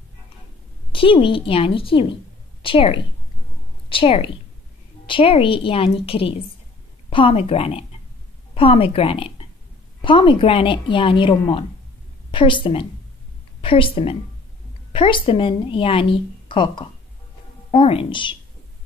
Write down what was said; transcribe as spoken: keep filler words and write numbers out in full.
Kiwi يعني كيوي. Cherry، cherry، cherry يعني كريز. Pomegranate، pomegranate، pomegranate يعني رمان. Persimmon، persimmon، persimmon يعني كاكا. Orange.